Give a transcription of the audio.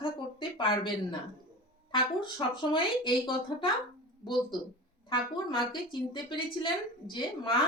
করতে পারবেন না। ঠাকুর সবসময় এই কথাটা বলতো। ঠাকুর মাকে চিনতে পেরেছিলেন যে মা।